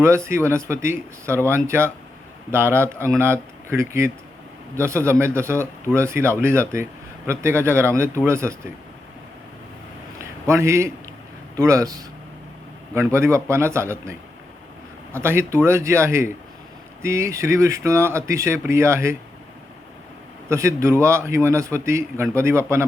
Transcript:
तुळस ही वनस्पती सर्वांच्या दारात, अंगणात, खिडकीत जसं जमेल तसं तुळस ही लावली जाते. प्रत्येकाच्या घरामध्ये तुळस असते. पण ही तुळस गणपती बाप्पांना चालत नाही. आता ही तुळस जी आहे ती श्रीविष्णूंना अतिशय प्रिय आहे. तशीच दुर्वा ही वनस्पती गणपती बाप्पांना.